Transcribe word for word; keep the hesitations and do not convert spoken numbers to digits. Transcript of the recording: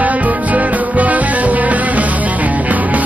Albums in a row.